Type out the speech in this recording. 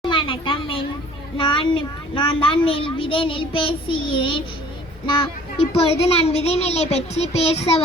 வணக்கம். நான் தான் விதை நெல் பேசுகிறேன். இப்பொழுது நான் விதை நெல்லை பற்றி பேச.